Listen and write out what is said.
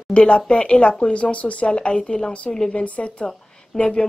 De la paix et la cohésion sociale a été lancé le 27 9e.